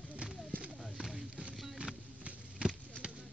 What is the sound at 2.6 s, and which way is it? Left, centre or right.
Basketball bounce, right.